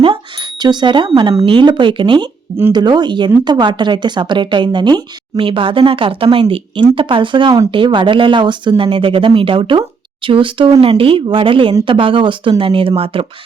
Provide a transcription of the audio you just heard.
చూసారా, మనం నీళ్లు పోయకనే ఇందులో ఎంత వాటర్ అయితే సపరేట్ అయిందని. మీ బాధ నాకు అర్థమైంది. ఇంత పలసగా ఉంటే వడలు ఎలా వస్తుందనేదే కదా మీ డౌటు. చూస్తూ ఉండండి వడలు ఎంత బాగా వస్తుందనేది మాత్రం.